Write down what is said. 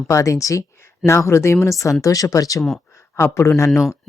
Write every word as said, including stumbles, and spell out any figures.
సంపాదించి నా హృదయమును సంతోషపరచుము. అప్పుడు నన్ను.